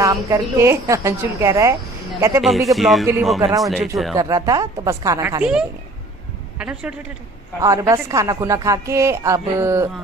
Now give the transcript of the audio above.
काम करके अंशुल कह रहा है, कहते मम्मी के ब्लॉग के लिए वो कर रहा हूँ, अंशुल शूट कर रहा था, तो बस खाना खाने लगेंगे। और बस खाना खुना खा के अब।